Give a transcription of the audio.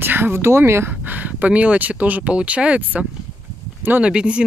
В доме по мелочи тоже получается. Но на бензин.